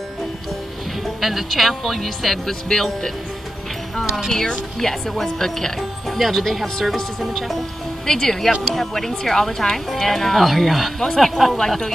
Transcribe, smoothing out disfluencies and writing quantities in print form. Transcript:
And the chapel you said was built here? Yes, it was built. Okay. Now, do they have services in the chapel? They do, yep. We have weddings here all the time, and Oh, yeah. most people like don't.